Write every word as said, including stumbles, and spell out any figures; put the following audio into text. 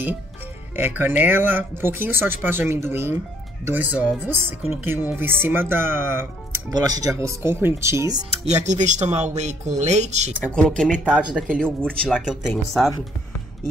É canela, um pouquinho só de pasta de amendoim, dois ovos. E coloquei um ovo em cima da bolacha de arroz com cream cheese. E aqui, em vez de tomar whey com leite, eu coloquei metade daquele iogurte lá que eu tenho, sabe?